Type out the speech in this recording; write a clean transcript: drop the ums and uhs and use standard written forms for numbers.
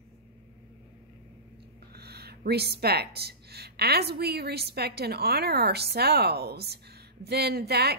Respect. As we respect and honor ourselves, then that